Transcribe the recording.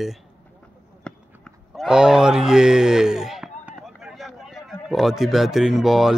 और ये बहुत ही बेहतरीन बॉल।